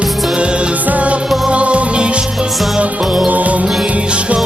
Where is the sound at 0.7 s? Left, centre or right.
Right.